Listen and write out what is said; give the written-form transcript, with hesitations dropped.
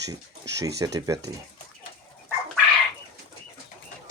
65.